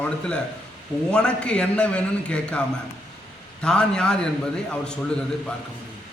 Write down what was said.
அவரிடத்துல உனக்கு என்ன வேணும்னு கேட்காம தான் யார் என்பதை அவர் சொல்லுகிறதை பார்க்க முடியும்.